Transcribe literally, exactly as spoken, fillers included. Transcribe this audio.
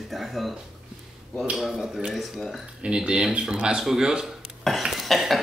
I don't. Wasn't worried about the race, but. Any D Ms from high school girls?